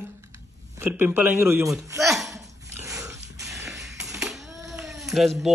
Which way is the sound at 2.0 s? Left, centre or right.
Centre.